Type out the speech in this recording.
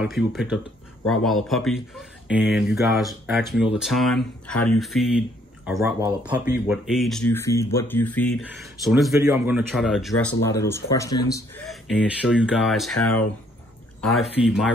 Of people picked up the Rottweiler puppy, and you guys ask me all the time, how do you feed a Rottweiler puppy? What age do you feed? What do you feed? So in this video, I'm going to try to address a lot of those questions and show you guys how I feed my